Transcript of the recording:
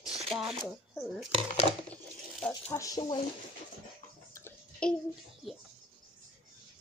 Stabbed or hurt. But passed away. And yeah.